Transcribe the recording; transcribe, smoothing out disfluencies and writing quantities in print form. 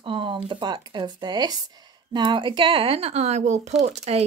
On the back of this. Now again, I will put a